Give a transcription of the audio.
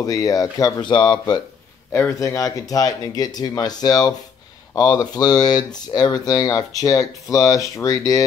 The covers off, but everything I can tighten and get to myself. All the fluids, everything I've checked, flushed, redid.